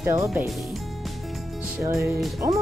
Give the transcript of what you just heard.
Still a baby. She's almost